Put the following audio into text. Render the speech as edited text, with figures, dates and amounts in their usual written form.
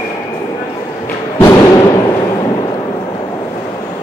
(no speech)